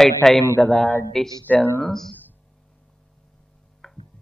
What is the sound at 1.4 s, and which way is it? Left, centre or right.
Speech, left.